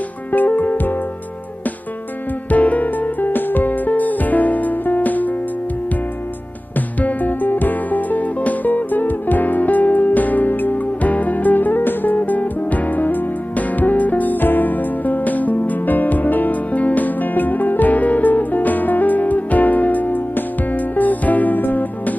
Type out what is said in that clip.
(no speech)